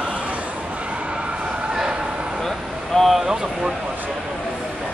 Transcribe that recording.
That was a forward punch. So.